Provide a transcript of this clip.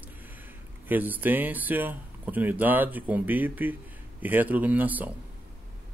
Resistência, continuidade com bip e retroiluminação.